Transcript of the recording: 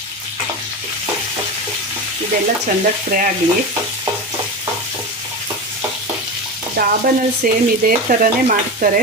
ಇದೆಲ್ಲ ಚೆಂದಾಗಿ ಫ್ರೈ ಆಗಲಿ. ಡಾಬಾನಲ್ಲಿ ಸೇಮ್ ಇದೇ ಥರನೇ ಮಾಡ್ತಾರೆ.